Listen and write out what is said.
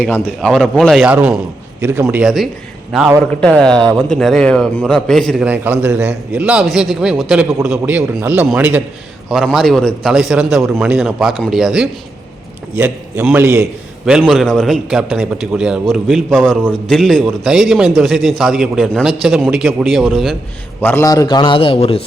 விஜயகாந்த் அவரை போல் யாரும் இருக்க முடியாது. நான் அவர்கிட்ட வந்து நிறைய முறை பேசியிருக்கிறேன், கலந்துருக்கிறேன். எல்லா விஷயத்துக்குமே ஒத்துழைப்பு கொடுக்கக்கூடிய ஒரு நல்ல மனிதன். அவரை மாதிரி ஒரு தலை சிறந்த ஒரு மனிதனை பார்க்க முடியாது. எம்எல்ஏ வேல்முருகன் அவர்கள் கேப்டனை பற்றி கூறியார். ஒரு will power, ஒரு தில்லு, ஒரு தைரியமாக இந்த விஷயத்தையும் சாதிக்கக்கூடிய, நினச்சதை முடிக்கக்கூடிய ஒரு வரலாறு காணாத ஒரு.